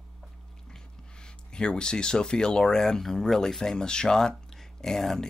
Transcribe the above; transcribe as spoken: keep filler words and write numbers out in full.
Here we see Sophia Loren, a really famous shot, and